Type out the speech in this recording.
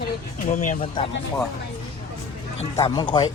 บ่แม่นเพิ่นตำของพ่อ เพิ่นตำของข่อย